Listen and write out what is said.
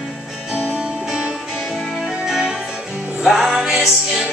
Waar is.